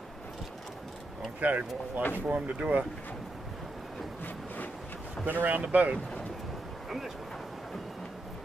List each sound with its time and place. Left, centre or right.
1.4 s speech: right
5.2 s speech: right